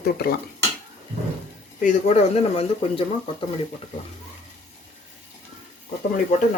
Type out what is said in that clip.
விட்டுறலாம். இப்போ இது கூட வந்து நம்ம வந்து கொஞ்சமாக கொத்தமல்லி போட்டுக்கலாம். கொத்தமல்லி போட்டு.